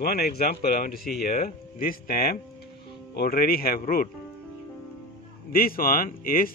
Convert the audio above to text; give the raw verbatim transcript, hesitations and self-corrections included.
One example I want to see here, this stem already have root. This one is.